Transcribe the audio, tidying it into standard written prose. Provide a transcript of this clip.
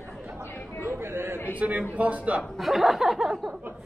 It's an imposter.